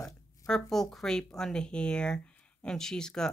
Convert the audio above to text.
Purple crepe on the hair, and she's got